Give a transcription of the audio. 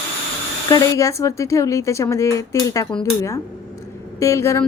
कढई गॅसवरती ठेवली, त्याच्यामध्ये तेल टाकून घेऊया. तेल गरम.